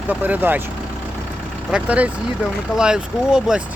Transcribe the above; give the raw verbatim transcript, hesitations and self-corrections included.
Передач. Тракторець їде в Миколаївську область.